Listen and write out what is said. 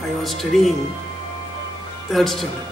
I was studying third standard.